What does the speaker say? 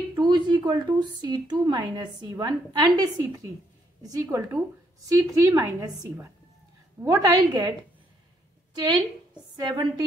2 is equal to C2 minus C1 and C3 is equal to C3 minus C1. What I'll get? 10, 70.